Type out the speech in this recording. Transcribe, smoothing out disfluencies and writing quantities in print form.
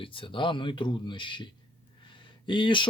Да? Ну і труднощі. І що?